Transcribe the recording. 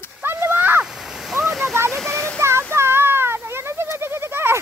Paliwa! Oh, nagalit na rin ng dagat. Ayan na, sige, sige, sige.